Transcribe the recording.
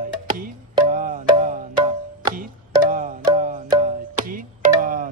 Ти, на, на, на, ти, на, на, на, ти, на.